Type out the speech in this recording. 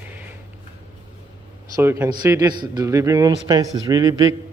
So you can see this, the living room space is really big.